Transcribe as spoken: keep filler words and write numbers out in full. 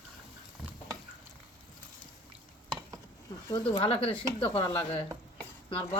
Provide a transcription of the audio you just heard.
কদু ভালো করে সিদ্ধ করা লাগে। আমার।